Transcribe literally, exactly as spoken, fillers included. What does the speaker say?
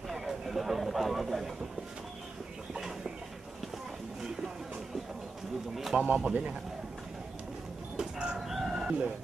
มองมองผมนิดนึงครับ